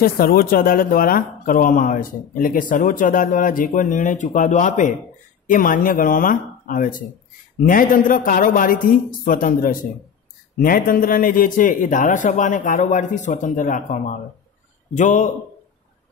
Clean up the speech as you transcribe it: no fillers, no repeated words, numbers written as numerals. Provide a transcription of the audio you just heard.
સર્વોચ્ચ અદાલત દ્વારા કરવામાં આવે છે. એટલે કે સર્વોચ્ચ અદાલત દ્વારા જે કોઈ નિર્ણય, ચુકાદો આપે એ માન્ય ગણવામાં આવે છે. ન્યાયતંત્ર કારોબારીથી સ્વતંત્ર છે. ન્યાયતંત્રને જે છે એ ધારાસભા અને કારોબારીથી સ્વતંત્ર રાખવામાં આવે. જો